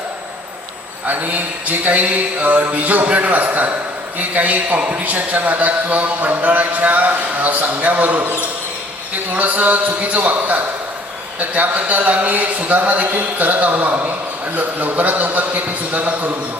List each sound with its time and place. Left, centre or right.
1.0 s a man's voice: right